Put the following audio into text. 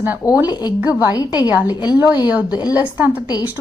Only egg white వేయాలి, yellow వేయొద్దు. Yellow వేస్తే అంత టేస్ట్.